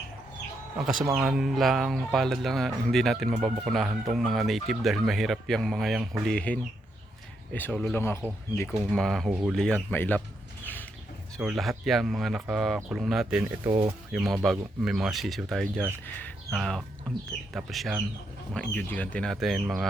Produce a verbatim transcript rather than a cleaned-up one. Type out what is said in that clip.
Ang kasamaan lang, palad lang na hindi natin mababakunahan tong mga native dahil mahirap yung mga yang hulihin. Eh solo lang ako, hindi ko mahuhuli yan, mailap. So lahat yan mga nakakulong natin, ito yung mga bago, may mga sisiw tayo dyan. Uh, tapos yan, mga Indian gigante natin, mga